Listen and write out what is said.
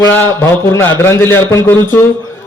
वेळा भावपूर्ण आदरांजली अर्पण करूचू।